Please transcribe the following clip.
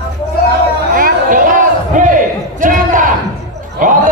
Kelas B jantan.